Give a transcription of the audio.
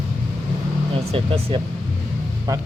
เสร็จก็เสียบ ปลั๊ก